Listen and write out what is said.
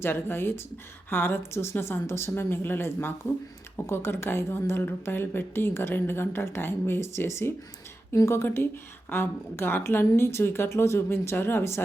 జరిగాయి. హారతి చూసిన సంతోషమే మిగలలేదు మాకు. ఒక్కొక్కరికి 500 రూపాయలు పెట్టి ఇంకా 2 గంటలు టైం వేస్ట్ చేసి, ఇంకొకటి ఆ ఘాట్లన్నీ చీకట్లో చూపించారు. అవి.